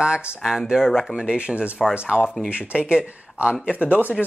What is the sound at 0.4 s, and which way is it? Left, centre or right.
Speech, centre.